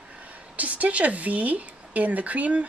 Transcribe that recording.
To stitch a V in the cream